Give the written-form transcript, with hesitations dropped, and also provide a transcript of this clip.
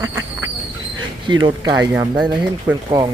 ขี่รถไก่ยามได้แล้วเห็นเปิ้นกอง